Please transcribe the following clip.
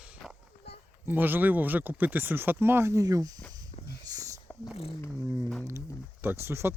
Можливо, вже купити сульфат магнію. Так, сульфат.